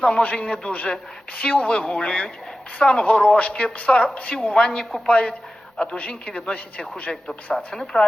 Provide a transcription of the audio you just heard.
А може й не дуже. Псів вигулюють, псам горошки, псів у ванні купають, а до жінки відносяться хуже, як до пса. Це неправильно.